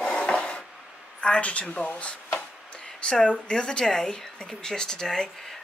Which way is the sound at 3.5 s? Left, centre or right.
Centre.